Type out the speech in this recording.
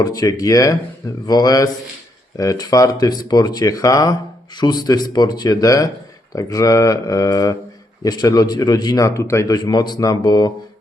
Sporcie G w OS, czwarty w sporcie H, szósty w sporcie D. Także jeszcze rodzina tutaj dość mocna, bo